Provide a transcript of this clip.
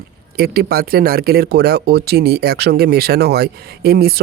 একটি পাত্রে নারকেলের কোড়া ও চিনি একসঙ্গে মেশানো হয়। এই মিশ্রণ।